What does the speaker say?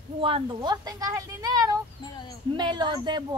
Cuando vos tengas el dinero, me lo devolvés.